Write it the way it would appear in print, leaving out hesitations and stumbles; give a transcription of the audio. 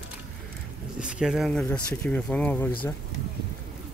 İskeleden de biraz çekim yapalım, hava güzel.